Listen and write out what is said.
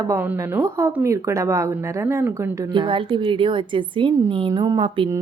బాగున్నాను. హోప్ మీరు కూడా బాగున్నారని అనుకుంటున్నాను. ఇవాళ వీడియో వచ్చేసి నేను మా పిన్ని.